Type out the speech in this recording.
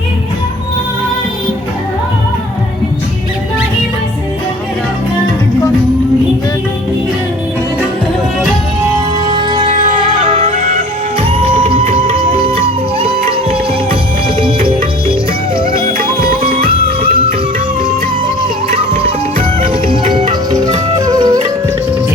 আমরা।